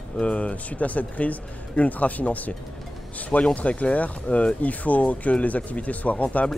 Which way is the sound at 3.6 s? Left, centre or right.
Left.